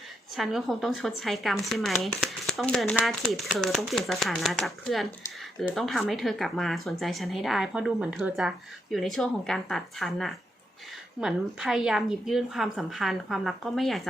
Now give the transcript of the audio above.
ฉันก็คงต้องชดใช้กรรมใช่ไหม ต้องเดินหน้าจีบเธอ ต้องเปลี่ยนสถานะจากเพื่อน หรือต้องทำให้เธอกลับมาสนใจฉันให้ได้ เพราะดูเหมือนเธอจะอยู่ในช่วงของการตัดฉันอะ เหมือนพยายามหยิบยื่นความสัมพันธ์ ความรักก็ไม่อยากจะ